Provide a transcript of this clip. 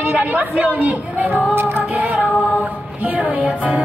になりますように。夢のかけらを拾い集。